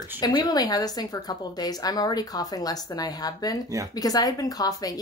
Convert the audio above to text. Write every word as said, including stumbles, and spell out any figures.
And we've only had this thing for a couple of days. I'm already coughing less than I have been. Yeah. Because I had been coughing.